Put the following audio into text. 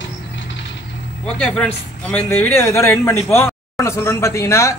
Okay friends, நம்ம இந்த video இதோட எண்ட் பண்ணிப்போம். என்ன சொல்றேன்னு பார்த்தீங்கன்னா,